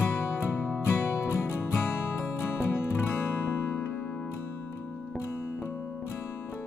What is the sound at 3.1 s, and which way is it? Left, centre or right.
Music, left.